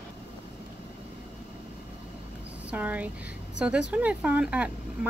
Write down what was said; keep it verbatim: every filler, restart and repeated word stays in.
Sorry. So this one I found at